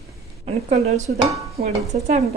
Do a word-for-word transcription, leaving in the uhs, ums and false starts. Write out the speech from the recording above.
आणि कलरसुद्धा वडीचा चांगला.